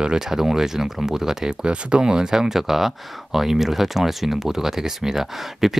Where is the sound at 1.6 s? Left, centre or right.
Right.